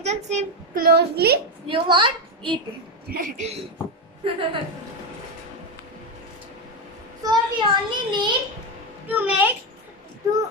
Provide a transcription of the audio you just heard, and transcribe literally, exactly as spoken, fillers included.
You can see closely, you won't eat it. So we only need to make two.